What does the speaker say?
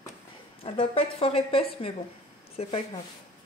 Elle va pas être fort épaisse, mais bon, c'est pas grave.